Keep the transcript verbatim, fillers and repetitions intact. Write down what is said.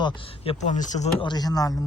Є повністю в оригінальному.